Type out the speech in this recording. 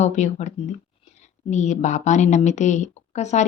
ఉపయోగపడుతుంది. నీ బాబాని నమ్మితే ఒక్కసారి.